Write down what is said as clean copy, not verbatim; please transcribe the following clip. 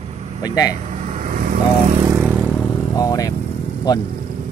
Bánh tẻ to, to đẹp, thuần.